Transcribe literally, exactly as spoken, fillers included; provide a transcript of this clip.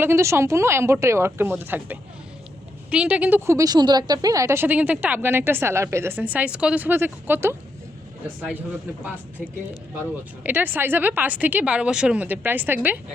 কিন্তু সম্পূর্ণ এমব্রয়ডারি ওয়ার্কের মধ্যে থাকবে। প্রিন্টটা কিন্তু খুবই সুন্দর একটা প্রিন্ট। আর এটার সাথে কিন্তু একটা আফগান একটা সালোয়ার পেয়ে যাচ্ছেন। সাইজ কত থেকে কত? এটা সাইজ হবে আপনার পাঁচ থেকে বারো বছর। এটার সাইজ হবে পাঁচ থেকে বারো বছরের মধ্যে। প্রাইস থাকবে?